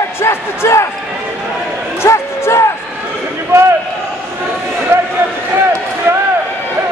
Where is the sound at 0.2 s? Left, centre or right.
Left.